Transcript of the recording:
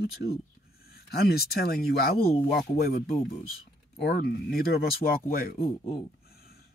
Too. I'm just telling you, I will walk away with boo-boos. Or neither of us walk away. Ooh, ooh.